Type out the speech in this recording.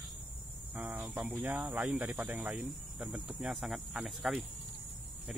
Bambunya lain daripada yang lain dan bentuknya sangat aneh sekali. Jadi